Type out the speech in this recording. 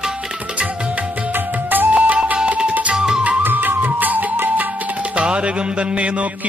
താരകം തന്നെ നോക്കി.